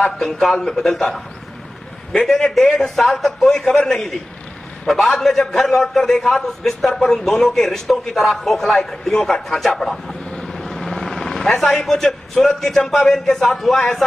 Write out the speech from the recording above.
कंकाल में बदलता रहा। बेटे ने 1.5 साल तक कोई खबर नहीं ली और बाद में जब घर लौटकर देखा तो उस बिस्तर पर उन दोनों के रिश्तों की तरह खोखला एक हड्डियों का ढांचा पड़ा था। ऐसा ही कुछ सूरत की चंपाबेन के साथ हुआ। ऐसा